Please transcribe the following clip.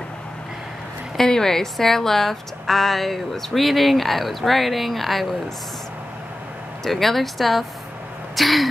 Anyway, Sarah left. I was reading, I was writing, I was doing other stuff.